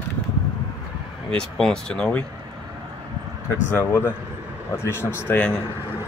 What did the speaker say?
Весь полностью новый, как с завода, в отличном состоянии.